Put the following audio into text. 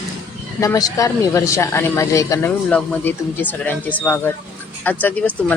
नमस्कार, मी वर्षा आणि माझ्या एका नवीन ब्लॉगमध्ये तुमचे सगळ्यांचे स्वागत. आजचा दिवस तुम्हाला.